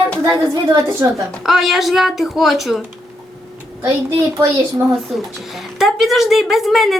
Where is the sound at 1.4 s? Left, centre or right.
Centre.